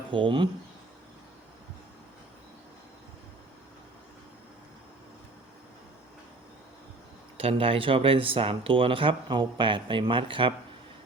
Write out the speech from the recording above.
ผม ท่านใดชอบเล่น 3 ตัวนะครับ เอา 8 ไปมัดครับ